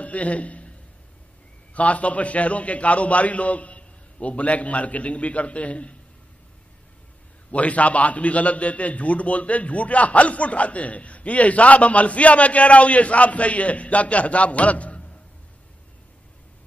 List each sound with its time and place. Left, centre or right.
0.0 s a sound: left
1.7 s a man's voice: left
7.5 s a man's voice: left